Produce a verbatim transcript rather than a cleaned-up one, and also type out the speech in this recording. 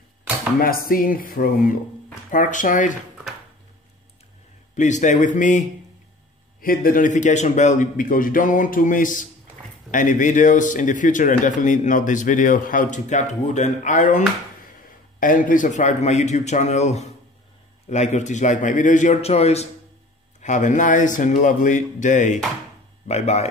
machine from Parkside. Please stay with me. Hit the notification bell because you don't want to miss any videos in the future, and definitely not this video, how to cut wood and iron. And please subscribe to my YouTube channel. Like or dislike my videos, your choice. Have a nice and lovely day. Bye bye.